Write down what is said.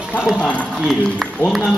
タコさん率いる女。